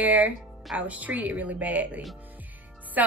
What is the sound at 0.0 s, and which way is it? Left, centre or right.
A woman's voice, right.